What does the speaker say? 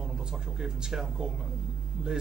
Dat zag je ook even in het scherm komen.